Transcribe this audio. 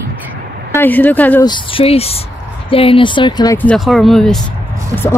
Guys, look at those trees. They're in a circle like in the horror movies. It's